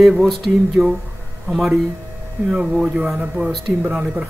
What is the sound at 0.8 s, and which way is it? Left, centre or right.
Speech, right.